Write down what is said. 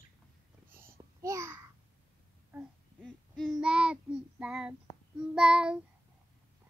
Yeah.